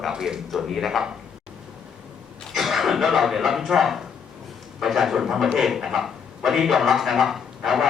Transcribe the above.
กราบเรียนส่วนนี้นะครับ แล้วเราเนี่ยรับผิดชอบ ประชาชนทั้งประเทศนะครับ วันนี้ยอมรับนะครับนะว่า